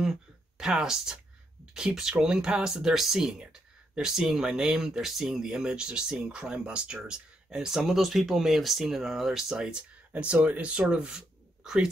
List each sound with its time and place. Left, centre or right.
0.0 s speech: centre
10.1 s speech: right